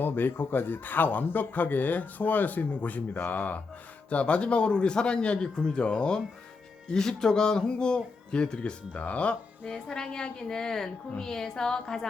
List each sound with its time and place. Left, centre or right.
0.0 s speech: left
9.6 s speech: centre